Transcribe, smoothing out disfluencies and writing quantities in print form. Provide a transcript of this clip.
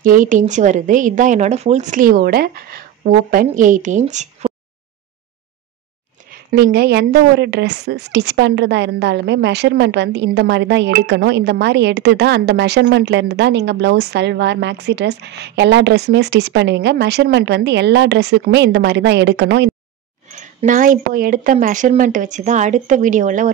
8 inch வருது. இதுதான் என்னோடய ஃபுல் ஸ்லீவோட ஓப்பன் 8 இன்ச். நீங்கள் எந்த ஒரு ட்ரெஸ்ஸு ஸ்டிச் பண்ணுறதா இருந்தாலுமே மெஷர்மெண்ட் வந்து இந்த மாதிரி தான் எடுக்கணும். இந்த மாதிரி எடுத்து தான் அந்த மெஷர்மெண்ட்லேருந்து தான் நீங்கள் blouse, salwar, maxi dress எல்லா ட்ரெஸ்ஸுமே ஸ்டிச் பண்ணுவீங்க. மெஷர்மெண்ட் வந்து எல்லா ட்ரெஸ்ஸுக்குமே இந்த மாதிரி தான் எடுக்கணும். நான் இப்போ எடுத்த மெஷர்மெண்ட் வச்சு தான் அடுத்த வீடியோவில் ஒரு